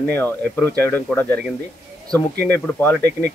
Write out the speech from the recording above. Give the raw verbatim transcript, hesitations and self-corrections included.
Approve చేయడం కూడా జరిగింది. సో ముఖ్యంగా ఇప్పుడు పాలిటెక్నిక్.